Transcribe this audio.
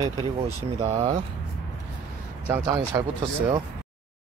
드리고 있습니다. 짱짱이 잘 붙었어요.